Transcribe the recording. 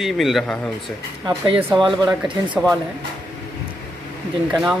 मिल रहा है उनसे? आपका ये सवाल बड़ा कठिन सवाल है। जिनका नाम।